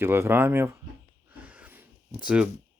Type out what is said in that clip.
кілограмів. Це